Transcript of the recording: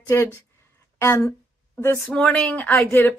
And this morning I did a